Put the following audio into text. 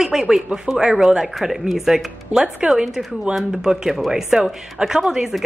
Wait, wait, wait, before I roll that credit music, let's go into who won the book giveaway. So a couple days ago,